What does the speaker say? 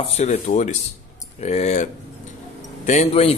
Seletores, tendo em